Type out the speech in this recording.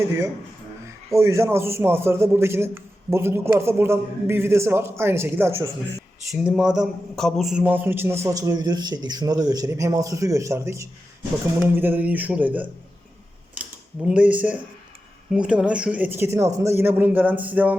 Ediyor. O yüzden Asus mouse'larda buradaki bozukluk varsa buradan bir vidası var. Aynı şekilde açıyorsunuz. Şimdi madem kablosuz mouse'un içi nasıl açılıyor videosu çektik. Şunları da göstereyim. Hem Asus'u gösterdik. Bakın bunun vida deliği şuradaydı. Bunda ise muhtemelen şu etiketin altında yine bunun garantisi devam.